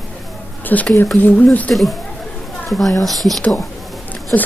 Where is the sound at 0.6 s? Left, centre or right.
Left.